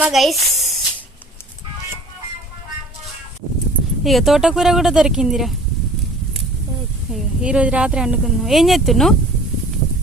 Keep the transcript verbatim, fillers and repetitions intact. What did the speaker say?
Guys. ఇక తోటకూర కూడా దొరికిందిరా. ఇగో ఈరోజు రాత్రి వండుకుందాం. ఏం చేస్తున్నావు?